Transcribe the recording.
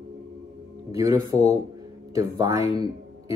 Beautiful, divine.